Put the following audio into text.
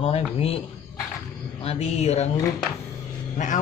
Nang bengi mati ora ngurup. Nek.